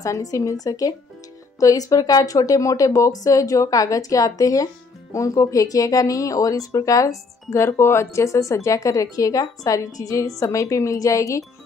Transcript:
आसानी से मिल सके। तो इस प्रकार छोटे मोटे बॉक्स जो कागज़ के आते हैं उनको फेंकिएगा नहीं और इस प्रकार घर को अच्छे से सजा कर रखिएगा, सारी चीज़ें समय पे मिल जाएगी।